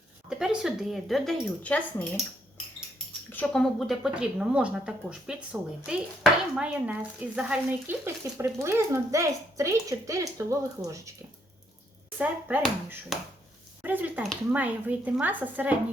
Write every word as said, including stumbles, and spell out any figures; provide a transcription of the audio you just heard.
Тепер сюди додаю часник. Якщо кому буде потрібно, можна також підсолити, і майонез із загальної кількості приблизно десь три-чотири столових ложечки. Все перемішую. В результаті має вийти маса середньої.